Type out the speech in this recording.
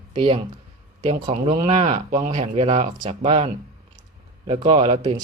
เตียง เตรียมของล่วงหน้าวางแผนเวลาออกจากบ้าน แล้วก็เราตื่น